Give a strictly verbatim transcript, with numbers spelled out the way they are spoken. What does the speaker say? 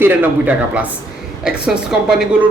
তিরানব্বই টাকা plus. Exchange কোম্পানিগুলোর।